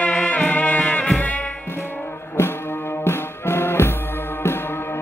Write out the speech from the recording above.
(no speech)